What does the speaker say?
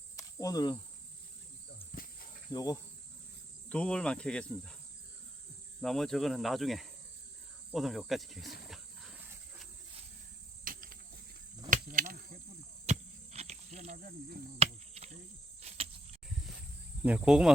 오늘은 요거 두 벌만 캐겠습니다. 나머지 저거는 나중에. 오늘 여기까지 캐겠습니다. 네, 고구마.